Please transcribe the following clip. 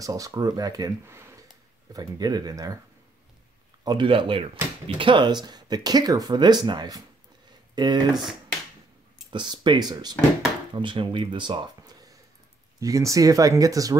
I'll screw it back in if I can get it in there. I'll do that later because the kicker for this knife is the spacers. I'm just going to leave this off. You can see if I can get this.